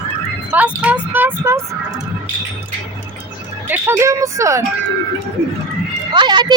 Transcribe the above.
Bas bas bas bas. Yakalıyor musun? Ay Ateş.